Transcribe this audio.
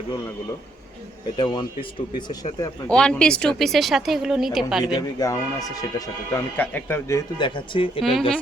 ওড়নাগুলো এটা one piece two পিসের সাথে আপনার one piece two পিসের সাথে এগুলো নিতে পারবেন। হিজাবি গাউন আছে সেটার সাথে। তো আমি একটা যেহেতু দেখাচ্ছি, এটা।